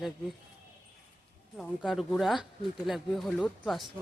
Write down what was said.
লাগবে লঙ্কার গুঁড়া, দিতে লাগবে হলুদ, পাঁচফোড়ন।